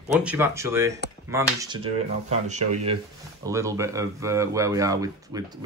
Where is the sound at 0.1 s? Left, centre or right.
Centre.